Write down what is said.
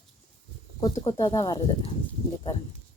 கொத்து கொத்தாக தான் வருது. இங்கே பாருங்கள்.